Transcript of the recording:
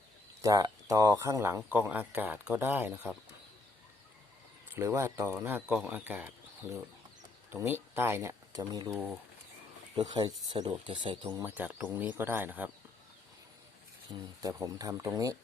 จะต่อข้างหลังกรองอากาศก็ได้นะครับ หรือว่าต่อหน้ากรองอากาศหรือ ตรงนี้ใต้เนี่ยจะมีรู หรือใครสะดวกจะใส่ตรงมาจากตรงนี้ก็ได้นะครับ แต่ผมทำตรงนี้